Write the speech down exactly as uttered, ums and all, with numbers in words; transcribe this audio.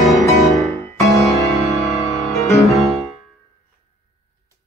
(no speech)